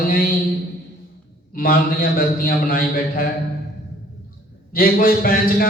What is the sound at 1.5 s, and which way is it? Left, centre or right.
A man's voice, left.